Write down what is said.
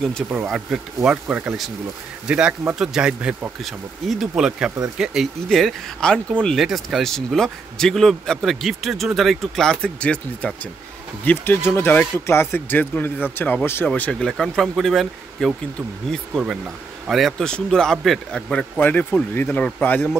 উপর update work করা কালেকশনগুলো, যেটা একমাত্র জাহিদ ভাইয়ের পক্ষে সম্ভব। ঈদ উপলক্ষে আপনাদেরকে এই ঈদের আনকমন লেটেস্ট কালেকশনগুলো, যেগুলো আপনারা গিফটের জন্য যারা একটু ক্লাসিক ড্রেস নিতে চাচ্ছেন, গিফটের জন্য যারা একটু ক্লাসিক ড্রেসগুলো নিতে চাচ্ছেন, অবশ্যই অবশ্যই এগুলো কনফার্ম করে নেবেন, কেউ কিন্তু মিস করবেন না। আর এত সুন্দর আপডেট, একবারে কোয়ালিটিফুল, রিজনেবল প্রাইজের মধ্যে।